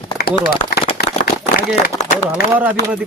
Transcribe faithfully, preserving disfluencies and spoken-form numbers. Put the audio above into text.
ಪೂರ್ವ. ಹಾಗೆ ಅವರು ಹಲವಾರು ಅಭಿವೃದ್ಧಿ.